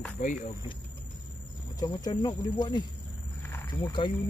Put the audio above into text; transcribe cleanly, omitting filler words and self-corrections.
Baik lah. Macam-macam knob boleh buat ni. Cuma kayu.